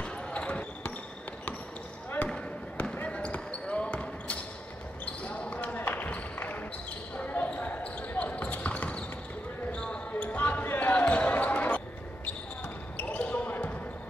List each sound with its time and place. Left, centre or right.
0.0 s basketball bounce: left
2.3 s a sound: left
5.0 s basketball bounce: left